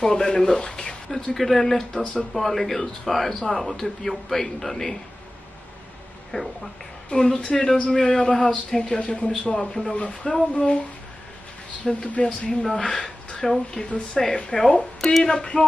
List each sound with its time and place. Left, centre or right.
0.0 s speech: centre
1.3 s speech: centre
6.3 s speech: centre
7.1 s speech: left
7.4 s speech: centre
11.9 s speech: centre